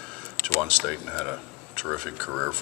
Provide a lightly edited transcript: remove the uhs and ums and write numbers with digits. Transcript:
Juwan Staten had a terrific career.